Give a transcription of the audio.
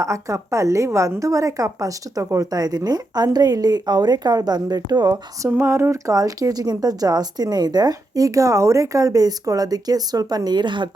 ಆ ಕಪ್ಪಲ್ಲಿ 1.5 ಕಪ್ ಅಷ್ಟು ತಗೊಳ್ತಾ ಇದ್ದೀನಿ. ಅಂದರೆ ಇಲ್ಲಿ ಅವರೆಕಾಳು ಬಂದ್ಬಿಟ್ಟು ಸುಮಾರು 1/4 ಕೆಜಿಗಿಂತ ಜಾಸ್ತಿನೇ ಇದೆ. ಈಗ ಅವರೆಕಾಳು ಬೇಯಿಸ್ಕೊಳ್ಳೋದಕ್ಕೆ ಸ್ವಲ್ಪ ನೀರು.